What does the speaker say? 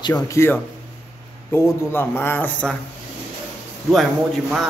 Aqui, ó, todo na massa, duas mãos de massa.